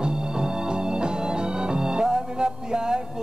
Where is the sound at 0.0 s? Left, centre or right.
Right.